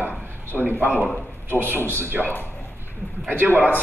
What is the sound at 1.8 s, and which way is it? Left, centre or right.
Speech, left.